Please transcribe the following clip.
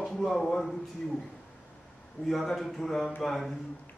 Vakuru avo vari kutiwo uyo akatotora mari.